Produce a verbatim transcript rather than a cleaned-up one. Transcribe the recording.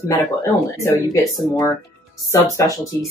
Medical illness. So you get some more subspecialty.